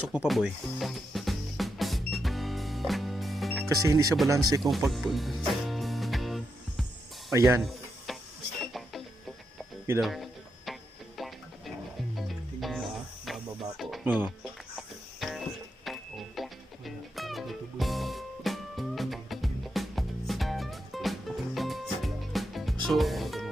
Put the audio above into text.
Mo pa, boy. Kasi hindi siya balanse kung pag. Ayan. You know. Tingnan mo ah, bababa ko. Oo. Oh, wala talaga ito, boy. So,